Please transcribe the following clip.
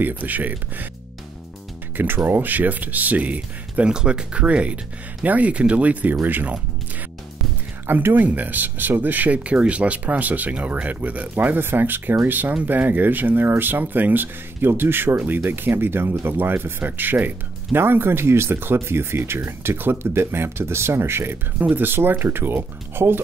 Of the shape. Control Shift C, then click Create. Now you can delete the original. I'm doing this so this shape carries less processing overhead with it. LiveEffects carry some baggage, and there are some things you'll do shortly that can't be done with a live effect shape. Now I'm going to use the Clip View feature to clip the bitmap to the center shape. With the selector tool, hold